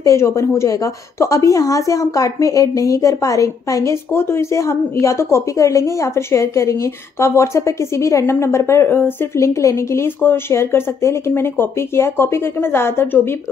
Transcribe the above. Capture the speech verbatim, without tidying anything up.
Page open हो जाएगा। तो अभी यहाँ से हम कार्ट में ऐड नहीं कर पा रहे पाएंगे इसको, तो इसे हम या तो कॉपी कर लेंगे या फिर शेयर करेंगे। तो आप व्हाट्सएप पर किसी भी रैंडम नंबर पर सिर्फ लिंक लेने के लिए इसको शेयर कर सकते हैं, लेकिन मैंने कॉपी किया है। कॉपी करके मैं ज़्यादातर जो भी